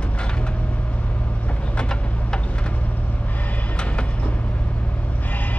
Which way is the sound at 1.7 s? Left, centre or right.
Left.